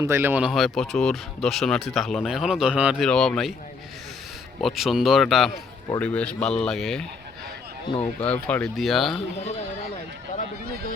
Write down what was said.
তাইলে মনে হয় প্রচুর দর্শনার্থী থাকলো না, এখনো দর্শনার্থীর অভাব নাই। বহুত সুন্দর একটা পরিবেশ, ভাল লাগে নৌকায় ফাড়ি দিয়া।